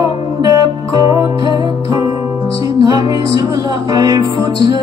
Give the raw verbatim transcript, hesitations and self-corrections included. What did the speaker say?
Đẹp có thế thôi, xin hãy giữ lại phút giây.